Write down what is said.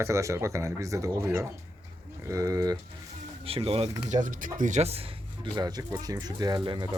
Arkadaşlar bakın hani bizde de oluyor. Şimdi ona gideceğiz, bir tıklayacağız. Düzelecek. Bakayım şu diğerlerine de.